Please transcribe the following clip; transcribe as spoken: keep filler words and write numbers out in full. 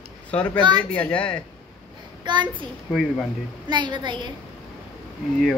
सौ रुपया दे दिया जाए। कौन सी? कोई भी बांधी। नहीं बताइए। ये।